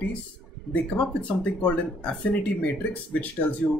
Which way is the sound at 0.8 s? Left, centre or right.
Centre.